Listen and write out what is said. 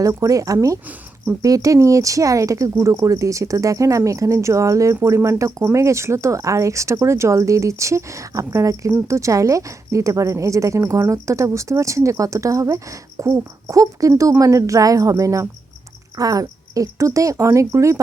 করে আমি বেটে নিয়েছি আর এটাকে গুঁড়ো করে দিয়েছি। তো দেখেন আমি এখানে জলের পরিমাণটা কমে গেছিলো, তো আর এক্সট্রা করে জল দিয়ে দিচ্ছি, আপনারা কিন্তু চাইলে দিতে পারেন। এই যে দেখেন ঘনত্বটা বুঝতে পারছেন যে কতটা হবে, খুব খুব কিন্তু মানে ড্রাই হবে না, আর একটুতেই অনেকগুলোই।